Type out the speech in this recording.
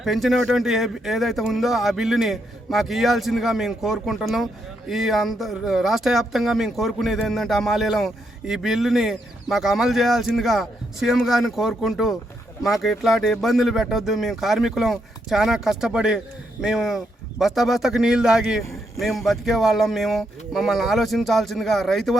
పెంచినటువంటి ఏదైతే ఉందో ఆ బిల్లుని మాకు ఇవ్వాల్సిందిగా మేము కోరుకుంటున్నాం. ఈ అంత రాష్ట్ర వ్యాప్తంగా మేము కోరుకునేది ఏంటంటే హమాలీలం ఈ బిల్లుని మాకు అమలు చేయాల్సిందిగా సీఎం గారిని కోరుకుంటూ, మాకు ఇట్లాంటి ఇబ్బందులు పెట్టొద్దు. మేము కార్మికులం చాలా కష్టపడి మేము బస్తా బస్తాకు నీళ్ళు తాగి మేము బతికే వాళ్ళం. మేము మమ్మల్ని ఆలోచించాల్సిందిగా రైతు.